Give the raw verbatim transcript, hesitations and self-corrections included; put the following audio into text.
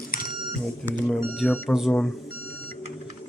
Давайте візьмемо діапазон.